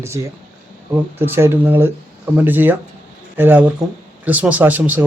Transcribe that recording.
ചെയ്യാം. അപ്പം തീർച്ചയായിട്ടും നിങ്ങൾ കമൻറ്റ് ചെയ്യുക. എല്ലാവർക്കും ക്രിസ്മസ് ആശംസകൾ.